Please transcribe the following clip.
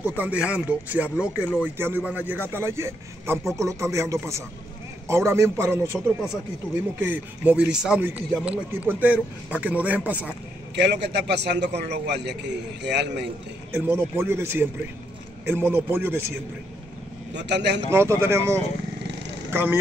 Están dejando, se habló que los haitianos iban a llegar hasta la ayer, tampoco lo están dejando pasar. Ahora mismo para nosotros pasar aquí tuvimos que movilizarnos y llamar a un equipo entero para que nos dejen pasar. ¿Qué es lo que está pasando con los guardias aquí realmente? El monopolio de siempre, el monopolio de siempre. No están dejando. Nosotros tenemos camiones.